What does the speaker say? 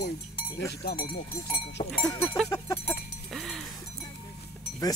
Beži tamo od mog ruksaka, što da?